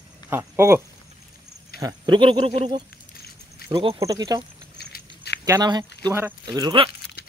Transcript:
हाँ पोगो, हाँ रुको रुको रुको रुको रुको, फोटो खिंचाओ। क्या नाम है तुम्हारा? अभी रुको।